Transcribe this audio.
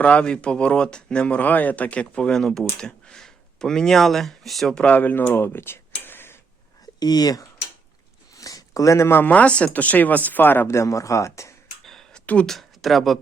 Правий поворот не моргає так, як повинно бути. Поміняли, все правильно робить. І коли нема маси, то ще й у вас фара буде моргати. Тут треба.